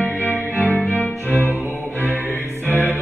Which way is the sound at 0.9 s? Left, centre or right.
Left.